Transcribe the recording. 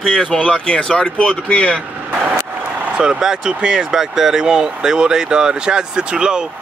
Pins won't lock in, so I already pulled the pin. So the back two pins back there, the chassis sit too low.